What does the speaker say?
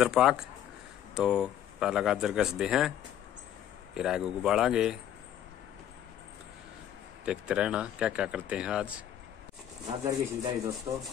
पाक। तो पहला गाजर घस दे हैं, फिर आग उबालेंगे। देखते रहना क्या क्या करते हैं आज। गाजर घिसी जाई दोस्तों।